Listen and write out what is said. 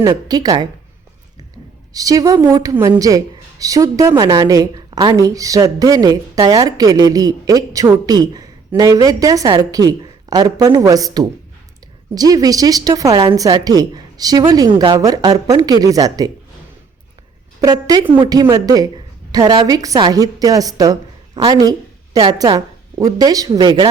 नक्की काय? शिवमूठ म्हणजे शुद्ध मनाने आणि श्रद्धेने तयार केलेली एक छोटी नैवेद्यासारखी अर्पण वस्तू, जी विशिष्ट फळांसाठी शिवलिंगावर अर्पण केली जाते. प्रत्येक मुठीमध्ये ठराविक साहित्य असतं आणि त्याचा उद्देश वेगळा.